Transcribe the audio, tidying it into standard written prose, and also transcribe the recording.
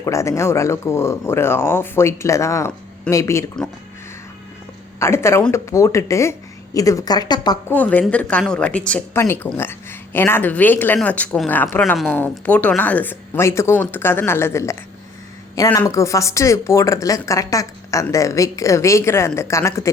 கூடாதுங்க. ஓரளவுக்கு ஒரு ஆஃப் ஒயிட்டில் தான் மேபி இருக்கணும். அடுத்த ரவுண்டு போட்டுட்டு இது கரெக்டாக பக்குவம் வெந்திருக்கான்னு ஒரு வாட்டி செக் பண்ணிக்கோங்க. ஏன்னா அது வேகலைன்னு வச்சுக்கோங்க, அப்புறம் நம்ம போட்டோன்னா அது வயிற்றுக்கும் ஒத்துக்காது, நல்லதில்லை. ஏன்னா நமக்கு ஃபஸ்ட்டு போடுறதுல கரெக்டாக அந்த வேகிற அந்த கணக்கு.